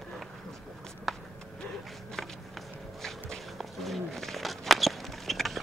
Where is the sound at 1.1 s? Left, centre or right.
Centre.